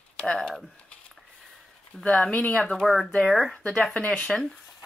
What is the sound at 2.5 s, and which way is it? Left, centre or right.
Speech, centre.